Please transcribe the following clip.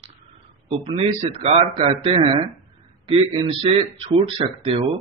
उपनिषदकार कहते हैं कि इनसे छूट सकते हो।